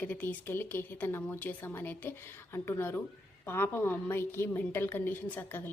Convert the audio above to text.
అయితే తీసుకెళ్ళి కేసు అయితే నమోదు చేశామని అయితే అంటున్నారు. పాపం అమ్మాయికి మెంటల్ కండిషన్ చక్కగా.